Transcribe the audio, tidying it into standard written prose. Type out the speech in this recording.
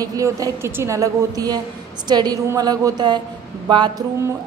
के लिए होता है, किचन अलग होती है, स्टडी रूम अलग होता है, बाथरूम।